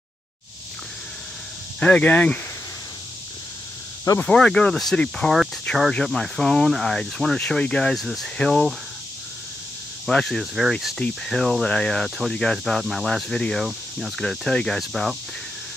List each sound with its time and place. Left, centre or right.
1.8 s speech: centre
4.2 s speech: centre
10.0 s speech: centre
11.0 s speech: centre
13.7 s cricket: centre
14.2 s speech: centre